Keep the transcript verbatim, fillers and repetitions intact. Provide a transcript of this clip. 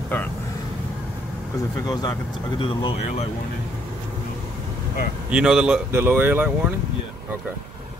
All right. Because if it goes down, I could, I could do the low air light warning. All right. You know the lo- the low air light warning? Yeah. Okay.